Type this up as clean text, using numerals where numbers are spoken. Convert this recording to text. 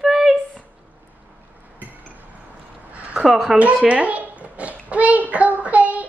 Face. Kocham cię.